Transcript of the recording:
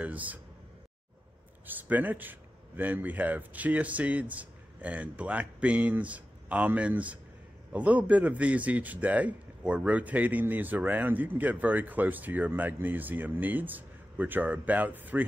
Spinach, then we have chia seeds and black beans, almonds, a little bit of these each day, or rotating these around. You can get very close to your magnesium needs, which are about